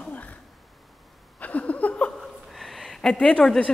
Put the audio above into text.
En dit wordt dus.